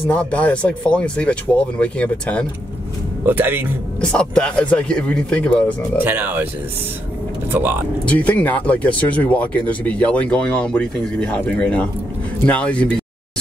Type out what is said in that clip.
It's not bad. It's like falling asleep at 12 and waking up at 10. Well, I mean, it's not that. It's like, if you think about it, it's not that. 10 hours is, it's a lot. Do you think not, like, as soon as we walk in, there's going to be yelling going on? What do you think is going to be happening right now? Now he's going to be